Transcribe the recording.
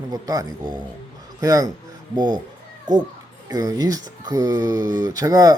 것도 아니고 그냥 뭐 꼭 제가.